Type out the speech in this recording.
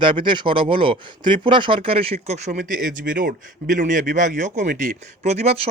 দাবিতে সরব হল ত্রিপুরা সরকারি শিক্ষক সমিতি এসবি রোড বিলোনিয়া বিভাগীয় কমিটি। প্রতিবাদ।